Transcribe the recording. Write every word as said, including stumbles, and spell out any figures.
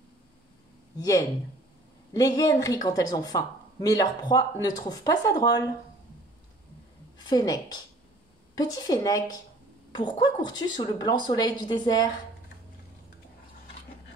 Hyène. Les hyènes rient quand elles ont faim, mais leur proie ne trouve pas ça drôle. Fennec. Petit Fennec, pourquoi cours-tu sous le blanc soleil du désert?